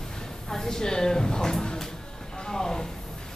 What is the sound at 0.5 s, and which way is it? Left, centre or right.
Speech, centre.